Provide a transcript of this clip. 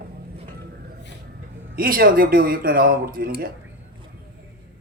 ஈஸியாக வந்து எப்படி இயக்குனர் அவமானப்படுத்துவீங்க நீங்கள்?